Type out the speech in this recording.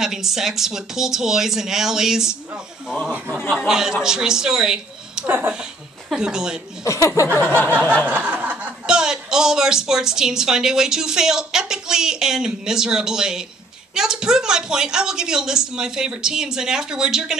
Having sex with pool toys in alleys. Yeah, true story. Google it. But all of our sports teams find a way to fail epically and miserably. Now, to prove my point, I will give you a list of my favorite teams, and afterwards you're going to